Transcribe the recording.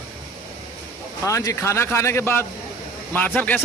हाँ जी, खाना खाने के बाद मार साहब कैसा?